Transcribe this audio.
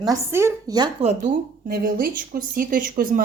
На сир я кладу невеличку сіточку з